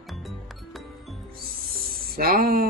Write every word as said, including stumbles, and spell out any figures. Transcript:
さあ。